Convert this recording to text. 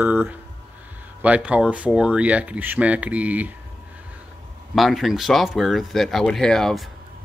ViPower 4 yakety schmackety monitoring software that I would have.